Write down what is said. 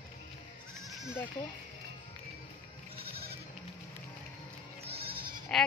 দেখো।